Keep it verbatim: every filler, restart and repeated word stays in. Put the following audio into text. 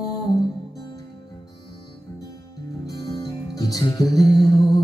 You take a little.